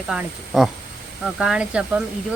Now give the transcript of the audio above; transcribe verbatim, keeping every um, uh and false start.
കാണിച്ചു. ആ. ആ, കാണിച്ചപ്പം ഇരുപത്.